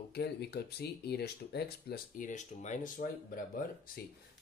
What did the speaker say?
ઉકેલ વિકલ્પ C, e raise to x plus e raise to minus y બરાબર C.